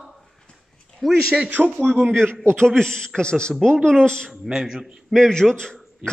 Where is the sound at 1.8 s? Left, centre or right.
Right.